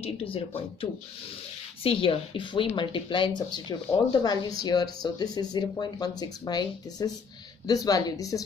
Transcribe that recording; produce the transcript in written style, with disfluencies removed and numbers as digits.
Into 0.2. See here, if we multiply and substitute all the values here, so this is 0.16 by this is this value, this is.